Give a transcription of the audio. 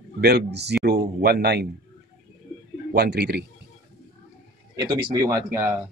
Belg 019133. Ito mismo yung ating